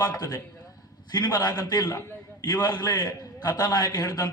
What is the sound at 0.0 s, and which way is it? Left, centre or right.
A man's voice, left.